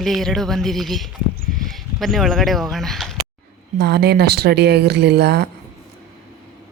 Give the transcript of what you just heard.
ಇಲ್ಲಿ ಎರಡು ಬಂದಿದ್ದೀವಿ, ಬನ್ನಿ ಒಳಗಡೆ ಹೋಗೋಣ. ನಾನೇನು ಅಷ್ಟು ರೆಡಿಯಾಗಿರಲಿಲ್ಲ.